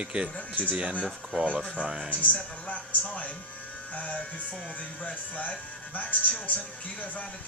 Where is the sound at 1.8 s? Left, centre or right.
Centre.